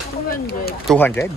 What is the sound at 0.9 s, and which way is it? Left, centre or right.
Speech, centre.